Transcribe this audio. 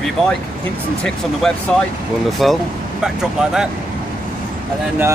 Your bike, hints and tips on the website. Wonderful. Simple backdrop like that. And then